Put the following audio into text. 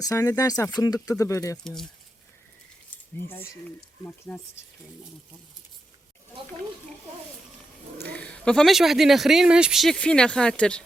Zannedersen fındıkta da böyle yapıyorlar. Her şeyin makinesi çıkıyor onların falan. ما فماش وحدين اخرين، ماهيش باش يكفينا خاطر.